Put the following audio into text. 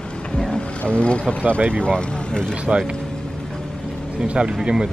Yeah. And we walked up to that baby one. It was just like, seems happy to begin with.